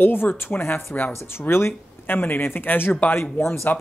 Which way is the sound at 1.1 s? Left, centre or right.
Left.